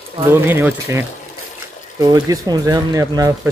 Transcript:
2 महीने हो चुके हैं। तो जिस फ़ोन से हमने अपना।